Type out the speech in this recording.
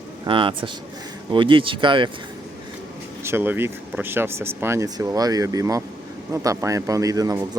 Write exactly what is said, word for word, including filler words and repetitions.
А, це ж водій чекав, як чоловік прощався з пані, цілував і обіймав. Ну та пані, певно, їде на вокзал.